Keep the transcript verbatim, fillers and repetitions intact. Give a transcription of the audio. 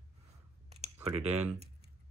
Put it in.